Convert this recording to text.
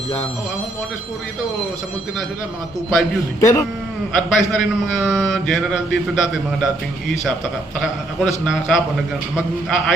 Lang. Oh, ang homeowners po rito sa multinational, mga 2.5 yun eh. Pero- Advice na rin ng mga general dito dati, mga dating ISAP, taka, ako na nakakapon, mag